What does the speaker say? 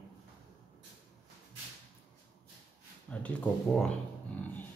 Ati iko poa.